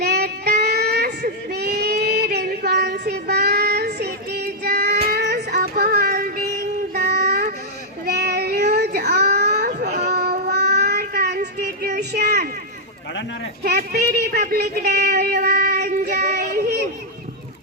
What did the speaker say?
Let us be responsible citizens upholding the values of our Constitution. Happy Republic Day, everyone. Jai Hind.